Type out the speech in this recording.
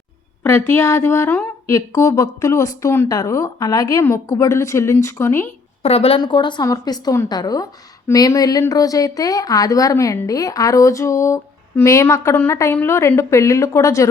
ప్రతి ఆదివారం ఎక్కువ భక్తులు వస్తూ ఉంటారు. అలాగే మొక్కుబడులు చెల్లించుకొని ప్రభలను కూడా సమర్పిస్తూ ఉంటారు. మేము వెళ్ళిన రోజైతే ఆదివారమే అండి. ఆ రోజు మేము అక్కడ ఉన్న టైంలో 2 పెళ్ళిళ్ళు కూడా.